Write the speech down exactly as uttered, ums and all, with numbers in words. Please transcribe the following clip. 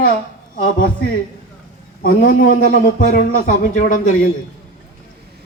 ఆ బస్తీ పంతొమ్మిది వందల ముప్పై రెండులో స్థాపించడం జరిగింది.